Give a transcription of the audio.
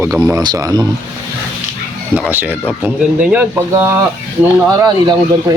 Pag sa ano, nakaset up oh. Ang ganda niyan. Pag nung nakaraan, ilang ganito.